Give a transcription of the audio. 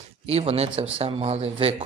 І вони це все мали виконати.